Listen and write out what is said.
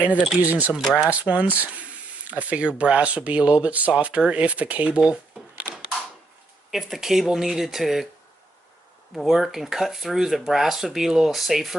I ended up using some brass ones. I figured brass would be a little bit softer if the cable needed to work and cut through, the brass would be a little safer.